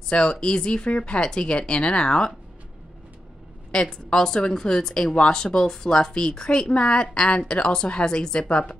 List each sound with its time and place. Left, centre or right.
0.1 s a woman's voice: left
3.9 s a woman's voice: centre